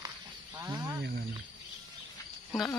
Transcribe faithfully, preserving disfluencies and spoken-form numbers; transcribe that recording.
Mana yang anu? Nggak.